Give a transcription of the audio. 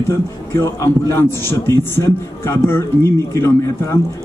Kjo ambulancë shëtitëse ka bërë 1000 kilometra.